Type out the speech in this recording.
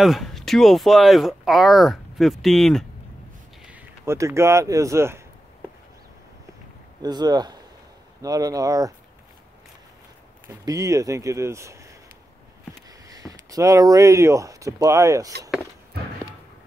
205 R15. What they got is a not an R, a B, I think it is. It's not a radial, it's a bias.